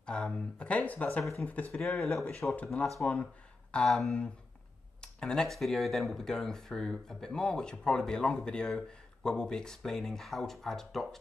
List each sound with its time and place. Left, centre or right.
0.0 s speech: centre
2.0 s speech: centre
2.5 s speech: centre
3.7 s speech: centre